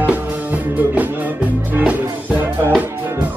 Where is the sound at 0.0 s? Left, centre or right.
Right.